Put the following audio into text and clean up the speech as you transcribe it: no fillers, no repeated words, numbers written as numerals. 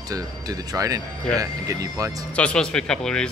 To do the trade-in, and get new plates. So I suppose for a couple of reasons.